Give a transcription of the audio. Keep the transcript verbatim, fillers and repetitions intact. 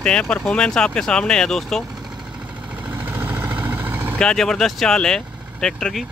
हैं परफॉर्मेंस आपके सामने है दोस्तों, क्या ज़बरदस्त चाल है ट्रैक्टर की।